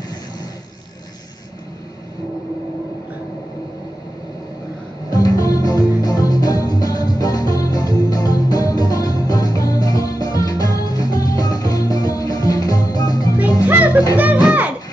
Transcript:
Playing tennis with a dead head.